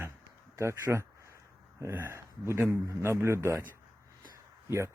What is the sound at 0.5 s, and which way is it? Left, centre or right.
A man's voice, right.